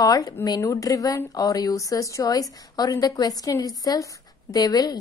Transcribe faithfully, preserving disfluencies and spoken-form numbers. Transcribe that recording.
Called menu driven or user's choice, or in the question itself they will.